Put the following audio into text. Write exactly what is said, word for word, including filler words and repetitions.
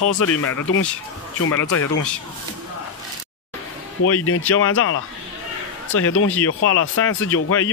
超市里买的东西，就买了这些东西。我已经结完账了，这些东西花了三十九块一。